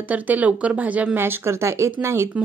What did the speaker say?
तर ते लवकर भाज्या मॅश करता येत नाहीत.